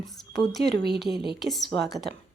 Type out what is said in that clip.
പുതിയൊരു വീഡിയോയിലേക്ക് സ്വാഗതം.